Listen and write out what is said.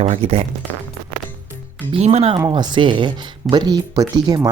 ವಾಗಿದೆ. ಭೀಮನ ಅಮಾವಾಸ್ಯೆ ಬರೀ ಪತಿಗೆ.